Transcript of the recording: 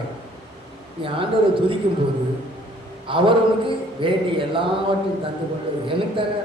நீ ஆண்டவரை துதிக்கும் போது அவர் உனக்கு வேண்டிய எல்லாவற்றையும் தந்து கொண்டு எனக்கு தர.